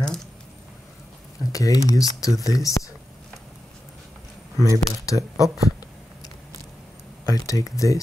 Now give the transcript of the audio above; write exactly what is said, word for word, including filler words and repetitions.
Okay, used to this. Maybe after up, I take this.